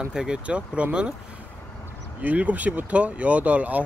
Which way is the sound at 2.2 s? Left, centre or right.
Right.